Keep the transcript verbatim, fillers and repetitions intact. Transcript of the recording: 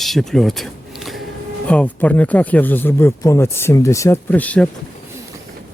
Щіплювати. А в парниках я вже зробив понад сімдесят прищеп.